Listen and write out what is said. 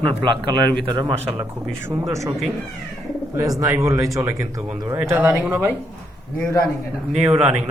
আপনার ব্ল্যাক কালারের ভিতরে মাশাআল্লাহ খুবই সুন্দর শোকিং, লেজ নাই বললেই চলে কিন্তু বন্ধুরা। এটা রানিং না ভাই? নিউ রানিং এটা। New running.